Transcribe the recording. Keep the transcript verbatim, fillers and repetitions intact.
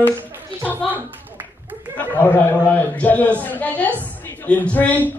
Ji Chong Feng. All right, all right. Judges. Judges. In three.